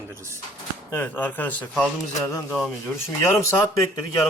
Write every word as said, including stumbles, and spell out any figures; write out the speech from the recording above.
Evet arkadaşlar, kaldığımız yerden devam ediyoruz. Şimdi yarım saat bekledik. Yarım